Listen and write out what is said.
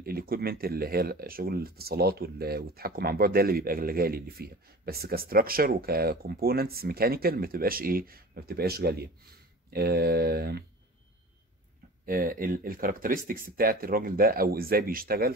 ال equipment اللي هي شغل الاتصالات والتحكم عن بعد، ده اللي بيبقى الغالي اللي فيها، بس ك structure وك components mechanical ما بتبقاش إيه، ما بتبقاش غالية. ال characteristics بتاعت الراجل ده أو إزاي بيشتغل.